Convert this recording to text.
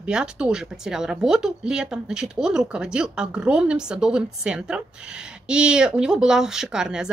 Биат тоже потерял работу летом. Значит, он руководил огромным садовым центром, и у него была шикарная